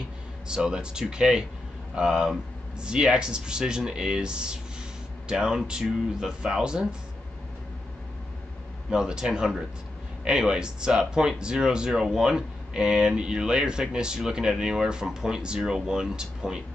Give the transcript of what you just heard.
So that's 2K. Z-axis precision is down to the thousandth? No, the 1000th. Anyways, it's 0.001, and your layer thickness, you're looking at anywhere from 0.01 to